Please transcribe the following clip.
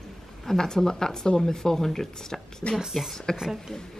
And that's a lot. That's the one with 400 steps, isn't it? Yes. Yes. Okay. Exactly.